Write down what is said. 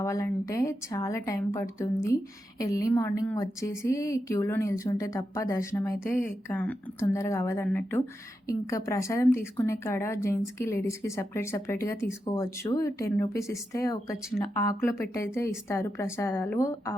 రావాలంటే చాలా టైం పడుతుంది. ఎర్లీ మార్నింగ్ వచ్చేసి క్యూలో నిల్చుంటే తప్ప దర్శనం అయితే తొందరగా అవ్వదు అన్నట్టు. ఇంకా ప్రసాదం తీసుకునే కాడ జెంట్స్కి లేడీస్కి సపరేట్ సపరేట్గా తీసుకోవచ్చు. 10 రూపీస్ ఇస్తే ఒక చిన్న ఆకులో పెట్టయితే ఇస్తారు ప్రసాదాలు.